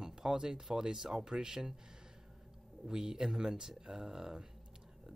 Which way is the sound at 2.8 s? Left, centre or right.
Centre.